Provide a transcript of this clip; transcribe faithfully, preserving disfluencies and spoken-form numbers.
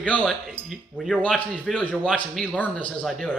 Go. When you're watching these videos, you're watching me learn this as I do it.